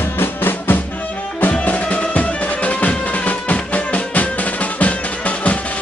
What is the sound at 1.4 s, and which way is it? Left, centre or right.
Music, left.